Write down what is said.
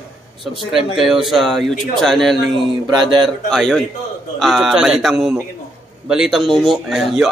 Subscribe kayo sa YouTube channel ni Brother. Ayun. YouTube channel. Balitang Mumu. Balitang Mumu. Ayan. Ayun.